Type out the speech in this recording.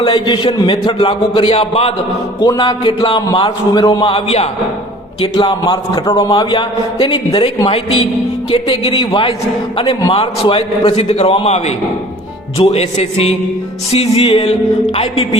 Normalisation method લાગુ કર્યા બાદ કોના કેટલા માર્ક્સ ઉમેરવામાં આવ્યા, કેટલા માર્ક્સ ઘટાડવામાં આવ્યા, તેની દરેક માહિતી કેટેગરી વાઇઝ અને માર્ક્સ વાઇઝ પ્રસિદ્ધ કરવામાં આવે. જો SSC, CGL, IBP.